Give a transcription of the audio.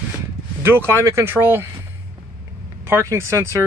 Dual climate control, parking sensor.